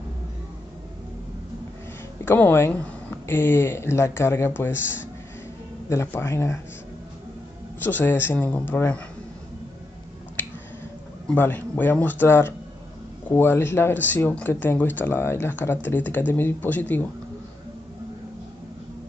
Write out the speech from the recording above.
Y como ven, la carga pues de las páginas sucede sin ningún problema. Vale, voy a mostrar cuál es la versión que tengo instalada y las características de mi dispositivo.